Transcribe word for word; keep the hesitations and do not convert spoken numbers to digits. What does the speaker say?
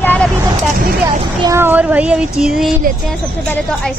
यार अभी इधर बेकरी पे आ चुके हैं और वही अभी चीज़ें ही लेते हैं। सबसे पहले तो आइस।